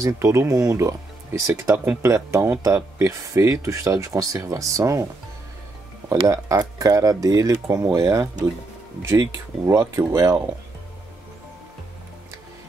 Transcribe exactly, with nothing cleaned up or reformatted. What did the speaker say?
Em todo o mundo, ó. Esse aqui tá completão, tá perfeito o estado de conservação. Olha a cara dele como é, do Jake Rockwell.